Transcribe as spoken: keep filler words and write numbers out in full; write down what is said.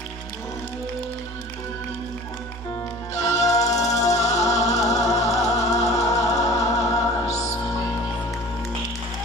Taas.